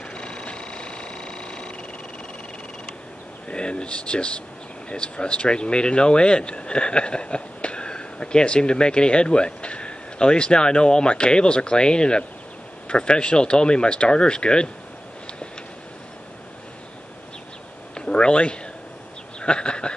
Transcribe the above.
And it's frustrating me to no end. I can't seem to make any headway. At least now I know all my cables are clean and a professional told me my starter's good. Really?